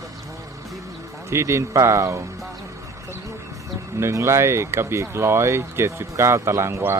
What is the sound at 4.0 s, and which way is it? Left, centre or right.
Speech, right.